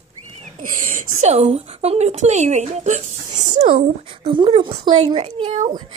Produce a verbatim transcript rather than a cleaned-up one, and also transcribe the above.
So, I'm gonna play right now. So, I'm gonna play right now.